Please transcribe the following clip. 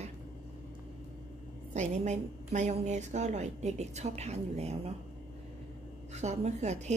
ใส่ในมายองเนสก็อร่อยเด็กๆชอบทานอยู่แล้วเนาะ ซอสมะเขือเท